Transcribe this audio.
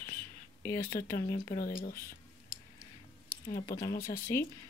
Y esto también, pero de dos. Lo ponemos así.